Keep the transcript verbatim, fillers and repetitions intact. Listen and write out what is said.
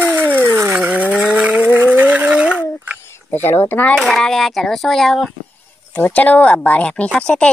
तो चलो तुम्हारा भी घर आ गया, चलो सो जाओ। तो चलो अब बारी अपनी सबसे तेज।